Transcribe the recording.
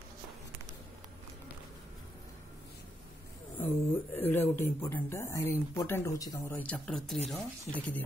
ଆଉ ଏଇଟା ଗୋଟେ ଇମ୍ପୋର୍ଟାଣ୍ଟ, ଇମ୍ପୋର୍ଟାଣ୍ଟ ହେଉଛି ତମର ଏଇ ଚାପ୍ଟର 3ର, ଦେଖିଦିଅ।